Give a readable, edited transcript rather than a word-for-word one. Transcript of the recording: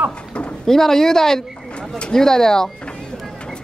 今の雄大、雄大だよ。